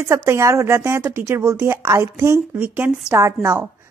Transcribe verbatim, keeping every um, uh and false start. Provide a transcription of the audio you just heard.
सब तैयार हो जाते हैं तो टीचर बोलती है, I think we can start now.